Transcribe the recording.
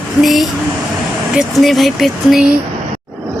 পেতনি পেতনি ভাই পেতনি।